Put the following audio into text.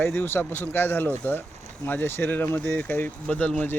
काही दिवसापासून काय झालं होतं, माझ्या शरीरामध्ये काही बदल म्हणजे.